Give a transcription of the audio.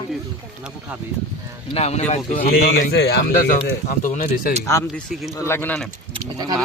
না খাবি। না মানে লেগে গেছে, আম দাও, আম তো মনে দিছে। আম দিছি কিন্তু। লাগবে না। না।